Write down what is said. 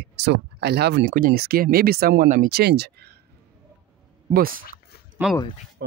So I'll have nikuje nisikie, maybe someone amechange. Boss, mambo vipi?